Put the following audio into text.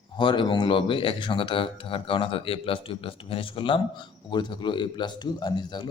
হর এবং লবে একই সংখ্যা থাকার কারণে, অর্থাৎ a plus two, a plus two vanish করলাম, উপরে থাকলো এ প্লাস টু আর নিচে থাকলো।